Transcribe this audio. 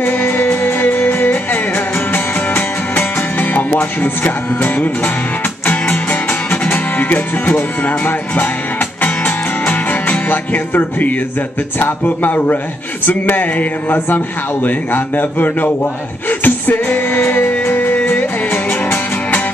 I'm watching the sky for the moonlight. You get too close and I might bite. Lycanthropy is at the top of my resume. Unless I'm howling, I never know what to say.